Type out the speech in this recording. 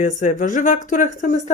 Sobie warzywa, które chcemy.